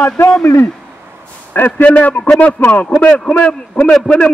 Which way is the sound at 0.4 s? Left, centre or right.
Left.